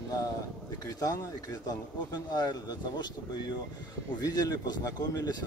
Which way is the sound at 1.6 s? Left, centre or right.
Left.